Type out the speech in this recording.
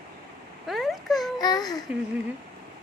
Welcome.